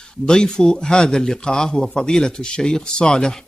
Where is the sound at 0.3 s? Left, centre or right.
Centre.